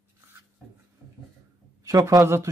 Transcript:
Çok fazla tuş.